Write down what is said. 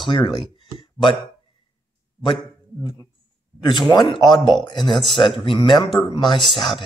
Clearly. But there's one oddball, and that's that remember my Sabbath.